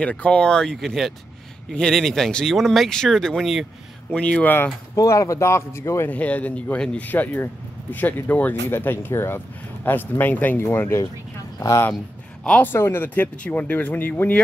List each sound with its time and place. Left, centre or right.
0.0 s speech: centre
4.1 s speech: centre
4.9 s speech: left
6.0 s speech: centre
12.4 s speech: centre
12.7 s speech: left